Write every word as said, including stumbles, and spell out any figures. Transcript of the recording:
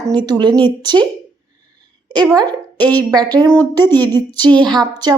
তুলে নিচ্ছি। এবার এই ব্যাটারের মধ্যে দিয়ে দিচ্ছি হাফ চামচ।